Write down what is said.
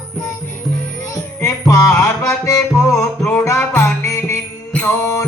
పార్వతి పుత్రుడవని నిన్ను.